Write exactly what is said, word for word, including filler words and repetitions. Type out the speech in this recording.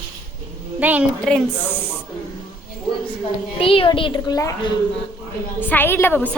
இதான் entrance. TV ஓடிட்டு இருக்குல்ல சைடில்.